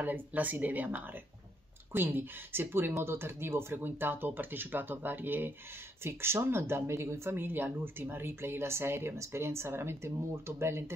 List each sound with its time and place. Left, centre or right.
0.0 s speech: right